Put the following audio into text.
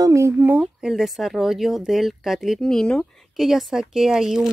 Lo mismo el desarrollo del Catlin Mino, que ya saqué ahí